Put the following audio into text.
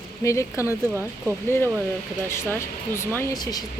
Melek kanadı var. Kohlera var arkadaşlar. Guzmanya çeşitli.